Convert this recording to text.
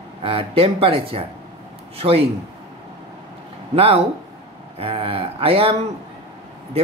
temperature showing. Now I am